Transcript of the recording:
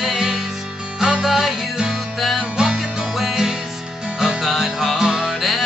Days of thy youth, and walk in the ways of thine heart.